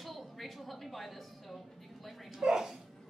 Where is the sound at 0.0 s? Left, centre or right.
Centre.